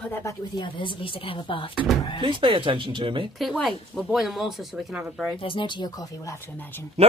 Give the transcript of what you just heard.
Put that bucket with the others. At least I can have a bath tomorrow. Please pay attention to me. Can it wait? We're boiling water so we can have a brew. There's no tea or coffee, we'll have to imagine. No.